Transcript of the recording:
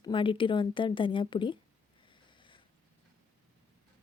ಮಾಡಿಟ್ಟಿರೋವಂಥ ಧನಿಯಾ ಪುಡಿ.